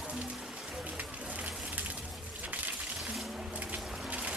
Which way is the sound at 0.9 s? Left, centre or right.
Right.